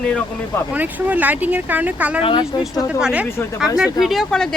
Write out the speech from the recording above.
এরকমই পাবেন। অনেক সময় লাইটিং এর কারণে কালার 19-20 হতে পারে। আপনার ভিডিও কলে।